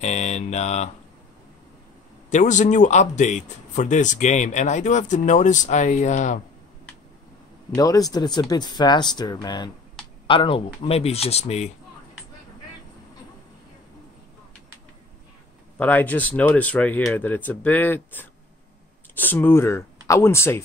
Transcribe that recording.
And there was a new update for this game, and I do have to notice, I noticed that it's a bit faster, man. I don't know, maybe it's just me. But I just noticed right here that it's a bit smoother. I wouldn't say